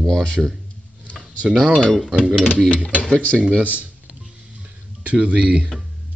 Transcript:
Washer. So now I'm going to be affixing this to the